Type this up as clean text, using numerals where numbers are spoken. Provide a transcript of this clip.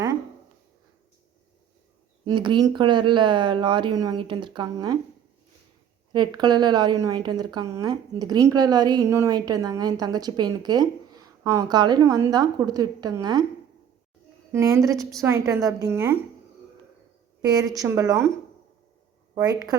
இந்த க்ரீன் கலரில் லாரி ஒன்று வாங்கிட்டு வந்திருக்காங்க. ரெட் கலரில் லாரி ஒன்று வாங்கிட்டு வந்திருக்காங்க. இந்த green colour lorry இன்னொன்று வாங்கிட்டு வந்தாங்க என் தங்கச்சி பையனுக்கு. அவன் காலையில் வந்தான், கொடுத்து விட்டேங்க. நேந்திர சிப்ஸ் வாங்கிட்டு வந்தா அப்படிங்க. பேரிச்சம்பழம் ஒயிட் கலர்.